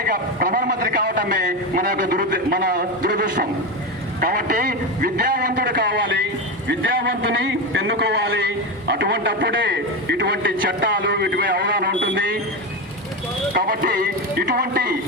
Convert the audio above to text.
ప్రధానమంత్రి కావటమే మన దురదృష్టం. కాబట్టి విద్యావంతుడు కావాలి, విద్యావంతుని ఎన్నుకోవాలి. అటువంటప్పుడే ఇటువంటి చట్టాలు, వీటిపై అవగాహన ఉంటుంది. కాబట్టి ఇటువంటి.